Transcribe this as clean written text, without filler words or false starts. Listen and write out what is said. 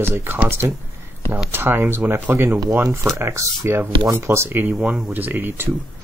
As a constant. Now times, when I plug in 1 for x, we have 1 plus 81, which is 82.